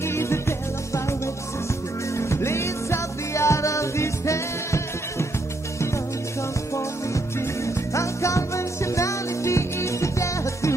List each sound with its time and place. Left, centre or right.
0.0 s music: left
6.7 s music: left